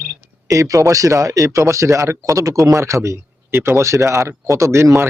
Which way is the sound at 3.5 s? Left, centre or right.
Right.